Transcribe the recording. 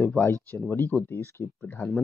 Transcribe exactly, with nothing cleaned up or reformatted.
बाईस जनवरी को देश के प्रधानमंत्री।